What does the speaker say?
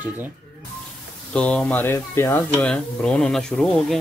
चीज़ें। तो हमारे प्याज जो है ब्राउन होना शुरू हो गए।